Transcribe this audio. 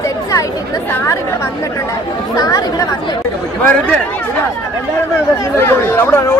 ജഡ്ജായിട്ട് ഇന്ന് സാർ ഇവിടെ വന്നിട്ടുണ്ടായിരുന്നു. സാർ ഇവിടെ വന്നിട്ട് വെറുതെ.